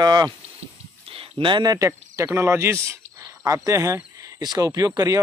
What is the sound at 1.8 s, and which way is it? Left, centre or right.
Speech, right.